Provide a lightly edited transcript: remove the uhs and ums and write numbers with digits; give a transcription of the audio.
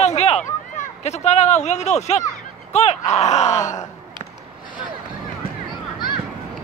웅규야! 계속 따라가. 우영이도 슛! 골! 아!